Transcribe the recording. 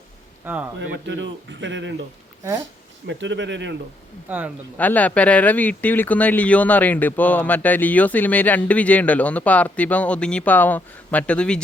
ആ. മറ്റൊരു പെരേരയുണ്ടോ? മറ്റൊരു പെരേരയുണ്ടോ? ആ, ഉണ്ടെന്ന്. അല്ല, പെരേര വീട്ടിൽ വിളിക്കുന്ന ലിയോ എന്ന് അറിയുന്നുണ്ട്. ഇപ്പോൾ മറ്റേ ലിയോ സിനിമയിൽ രണ്ട് വിജയ് ഉണ്ടല്ലോ. ഒന്ന് പാർത്ഥിപൻ ഒതുങ്ങി പാവം, മറ്റത് വിജയ്.